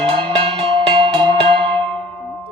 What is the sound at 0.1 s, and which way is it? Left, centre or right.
Cowbell, right.